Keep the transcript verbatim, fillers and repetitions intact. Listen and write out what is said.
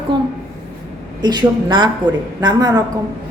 রকম এইসব না করে নানা রকম।